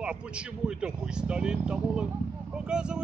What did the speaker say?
А почему это хуй стали энтомолог? Показывает.